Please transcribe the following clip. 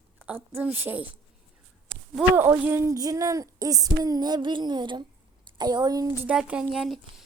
Attığım şey. Bu oyuncunun ismi ne bilmiyorum. Ay, oyuncu derken yani.